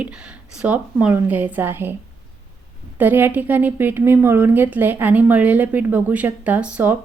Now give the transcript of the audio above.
Soft मळून घ्यायचं आहे. तर या ठिकाणी पीठ मी मळून घेतलं आहे आणि मळलेलं पीठ बघू शकता सॉफ्ट.